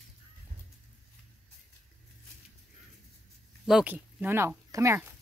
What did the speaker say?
Loki, no, no, come here.